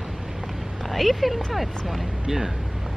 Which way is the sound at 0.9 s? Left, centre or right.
Centre.